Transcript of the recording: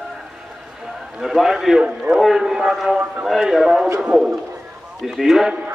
En daar blijft de Jong. Oh, die maakt nou... Nee, hij bouwt het vol. Het is de Jong.